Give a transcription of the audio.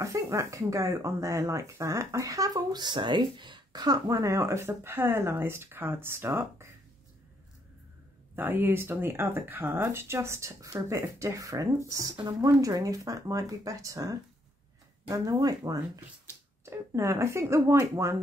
I think that can go on there like that. I have also cut one out of the pearlized cardstock that I used on the other card, just for a bit of difference. And I'm wondering if that might be better than the white one. Don't know. I think the white one